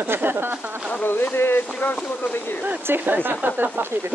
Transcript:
なんか上で違う仕事できる。違う仕事できる。